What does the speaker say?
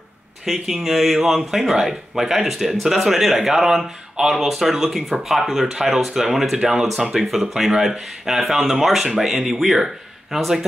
taking a long plane ride like I just did. And so that's what I did. I got on Audible, started looking for popular titles because I wanted to download something for the plane ride, and I found The Martian by Andy Weir. And I was like,